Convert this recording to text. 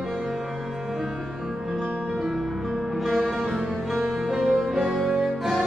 (no speech)